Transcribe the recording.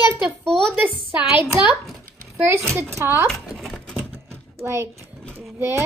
You have to fold the sides up. First the top, like this.